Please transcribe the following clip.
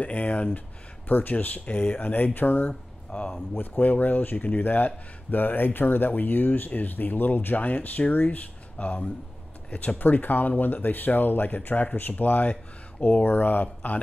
And purchase an egg turner with quail rails, you can do that. The egg turner that we use is the Little Giant series. It's a pretty common one that they sell like at Tractor Supply or on